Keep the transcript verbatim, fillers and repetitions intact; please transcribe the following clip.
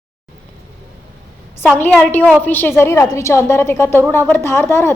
Sangli RTO office शेजारी रात्रीच्या अंधारात एका तरुणावर धारदार.